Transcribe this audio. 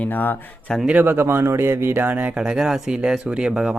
சந்திர பகவானுடைய வீடான கடகராசியில் சூரிய பகவான்.